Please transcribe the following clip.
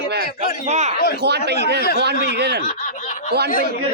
คอนไปอีกเด้อ คอนไปอีกเด้อนั่น คอนไปอีกเด้อ